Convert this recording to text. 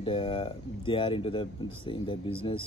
They are into the business.